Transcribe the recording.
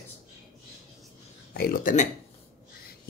Ahí lo tenemos.